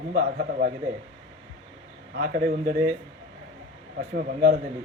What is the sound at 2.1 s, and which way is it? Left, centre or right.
Speech, right.